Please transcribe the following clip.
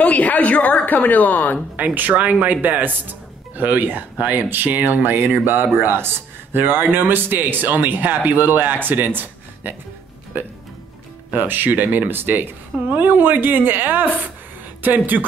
Cody, how's your art coming along? I'm trying my best. Oh yeah, I am channeling my inner Bob Ross. There are no mistakes, only happy little accidents. Oh shoot, I made a mistake. I don't want to get an F. Time to